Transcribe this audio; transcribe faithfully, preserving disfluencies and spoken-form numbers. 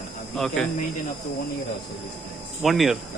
Okay. We can maintain up to one year also this plant. One year.